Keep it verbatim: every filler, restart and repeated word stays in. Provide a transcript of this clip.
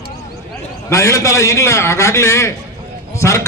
ನಾ ಹೇಳ್ತಲ್ಲ ಈಗಲೇ, ಆಗಾಗ್ಲೇ ಸರ್ಕಾರ.